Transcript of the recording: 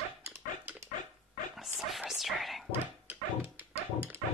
It's so frustrating.